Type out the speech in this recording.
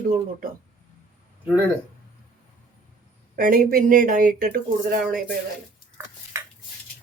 ഇടുള്ളൂ കേട്ടോ. ഇവിടെ ഇട്. വേണമെങ്കിൽ പിന്നെ ഇടാം, ഇട്ടിട്ട് കൂടുതലാവണേ ഭേദമല്ല.